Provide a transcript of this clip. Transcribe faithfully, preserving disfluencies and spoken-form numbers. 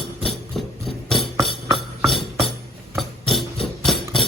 (no speech)